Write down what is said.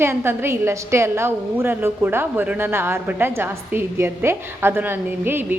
ಅಂತಂದರೆ ಇಲ್ಲಷ್ಟೇ ಅಲ್ಲ, ಊರಲ್ಲೂ ಕೂಡ ವರುಣನ ಆರ್ಭಟ ಜಾಸ್ತಿ ಇದೆಯಂತೆ. ಅದು ನಾನು ನಿಮಗೆ ಈ